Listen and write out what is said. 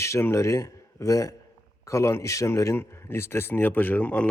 İşlemleri ve kalan işlemlerin listesini yapacağım.